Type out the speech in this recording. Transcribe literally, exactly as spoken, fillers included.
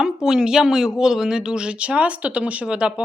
Шампунь я мию голову не дуже часто, тому що вода.